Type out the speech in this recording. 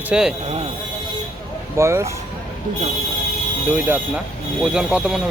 বয়স 2 দাঁত না? ওজন কত মন হবে?